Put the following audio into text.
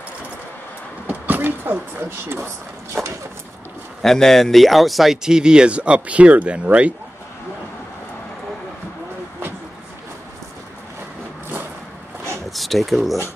Three totes of shoes. And then the outside TV is up here then, right? Let's take a look.